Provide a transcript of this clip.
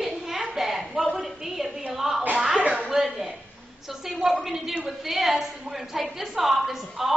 Didn't have that, what would it be? It'd be a lot lighter, wouldn't it? So see what we're going to do with this is we're going to take this off. This all.